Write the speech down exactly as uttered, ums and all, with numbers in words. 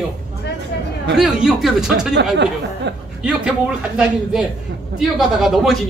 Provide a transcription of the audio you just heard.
그래요. 이억대도 천천히 가야 돼요. 이억대 몸을 가지고 다니는데 뛰어가다가 넘어지면.